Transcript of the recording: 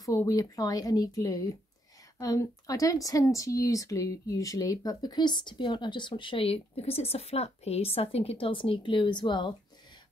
Before we apply any glue. I don't tend to use glue usually, but because, to be honest, I just want to show you, because it's a flat piece, I think it does need glue as well.